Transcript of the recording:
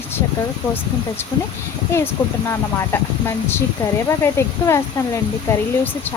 చక్కగా కోసుకుని తెచ్చుకుని వేసుకుంటున్నాను అన్నమాట. మంచి కరివేపాకు అయితే ఎక్కువ వేస్తానులేండి. Curry leaves.